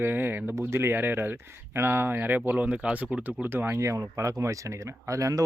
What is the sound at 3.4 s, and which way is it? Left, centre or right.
Speech, right.